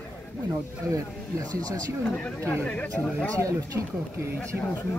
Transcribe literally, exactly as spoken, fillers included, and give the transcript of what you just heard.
Bueno, a ver, la sensación que se lo decía a los chicos que hicimos un